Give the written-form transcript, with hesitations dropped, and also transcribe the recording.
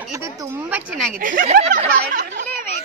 ಇದು ತುಂಬಾ ಚೆನ್ನಾಗಿದೆ. ಬರ್ಲೇಬೇಕು.